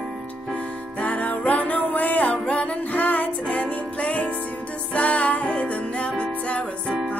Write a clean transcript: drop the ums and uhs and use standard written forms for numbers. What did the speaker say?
That I'll run away, I'll run and hide to any place you decide. They'll never tear us apart.